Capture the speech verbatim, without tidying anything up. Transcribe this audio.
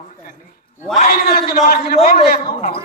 వాయిన వాటిని పోలేదు.